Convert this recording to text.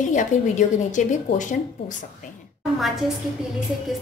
या फिर वीडियो के नीचे भी क्वेश्चन पूछ सकते हैं। माचिस की तीली से किस